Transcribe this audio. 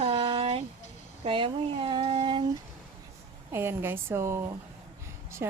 Kaya mo yan. Ayan guys, so